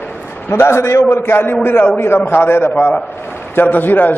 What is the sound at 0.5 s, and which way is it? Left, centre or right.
A man's voice, left.